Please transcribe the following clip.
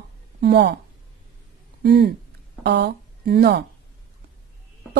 Mo, N, O, No. P.